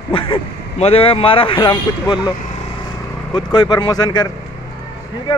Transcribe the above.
मजे में मारा हम कुछ बोल लो, खुद को ही प्रमोशन कर। ठीक है।